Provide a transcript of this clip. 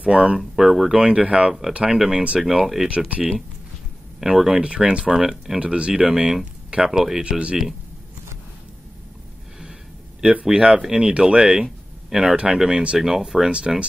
Form where we're going to have a time domain signal, h of t, and we're going to transform it into the z domain, capital H of z. If we have any delay in our time domain signal, for instance,